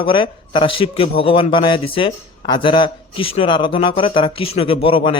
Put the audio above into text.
করে তারা শিবকে ভগবান বানায় দিছে, আর যারা কৃষ্ণের আরাধনা করে তারা কৃষ্ণকে বড় বানায়।